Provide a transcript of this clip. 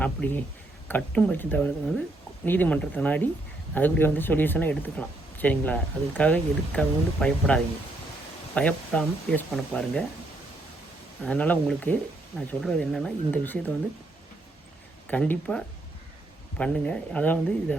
அப்படி கட்டும் பட்சத்தை வந்து நீதிமன்றத்தை நாடி அதுக்குரிய வந்து சொல்யூஷனை எடுத்துக்கலாம். சரிங்களா? அதுக்காக எதுக்காக வந்து பயப்படாதீங்க. பயப்படாமல் ஃபேஸ் பண்ண பாருங்கள். அதனால் உங்களுக்கு நான் சொல்கிறது என்னென்னா, இந்த விஷயத்தை வந்து கண்டிப்பாக பண்ணுங்கள். அதான் வந்து இதை.